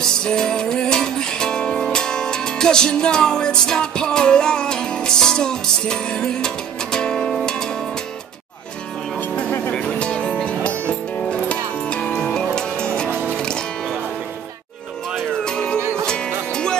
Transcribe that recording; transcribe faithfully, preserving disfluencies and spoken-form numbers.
Staring, 'cause you know it's not polite. Stop staring.